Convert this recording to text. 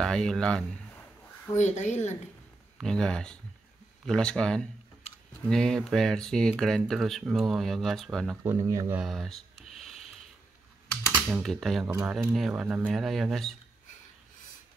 Thailand. Oh iya, Thailand. Ini guys, jelas kan? Ini versi Gran Turismo ya guys, warna kuning ya guys. Yang kita yang kemarin nih warna merah ya guys.